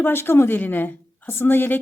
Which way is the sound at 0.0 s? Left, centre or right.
Left.